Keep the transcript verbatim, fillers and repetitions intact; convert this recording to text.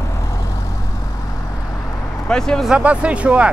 Спасибо за басы, чувак.